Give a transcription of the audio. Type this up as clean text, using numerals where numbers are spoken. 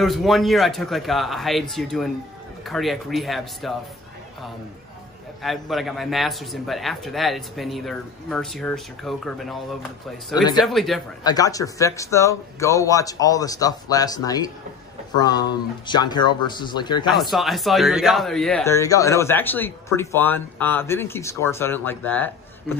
There was 1 year I took like a hiatus year doing cardiac rehab stuff, but I got my master's in. But after that, it's been either Mercyhurst or Coker, been all over the place. So it's definitely different. I got your fix, though. Go watch all the stuff last night from John Carroll versus Lake Erie College. I saw you were down there, yeah. There you go. And it was actually pretty fun. They didn't keep score, so I didn't like that. But